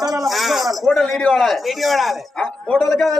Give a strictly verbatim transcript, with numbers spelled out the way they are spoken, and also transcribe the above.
ఫోటోలు నీట్గా వాడాలి. నీట్గా పడాలి. ఆ, ఫోటోలకే.